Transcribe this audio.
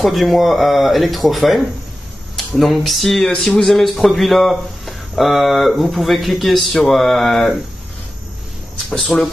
Du mois à Electrofame. Donc si vous aimez ce produit là, vous pouvez cliquer sur le